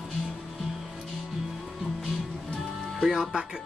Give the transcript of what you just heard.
We are back at